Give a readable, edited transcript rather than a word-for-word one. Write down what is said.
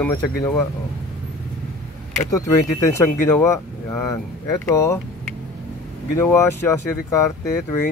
Naman siya ginawa. Oh. Ito, 2010 siyang ginawa. Yan. Ito, ginawa siya si Ricarte.